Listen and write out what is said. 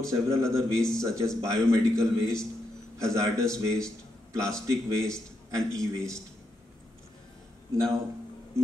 Several other wastes such as biomedical waste, hazardous waste, plastic waste, and e-waste. Now,